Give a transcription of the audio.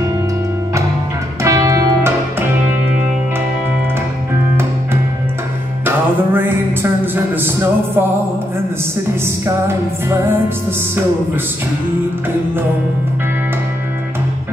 Now the rain turns into snowfall and the city sky reflects the silver street below.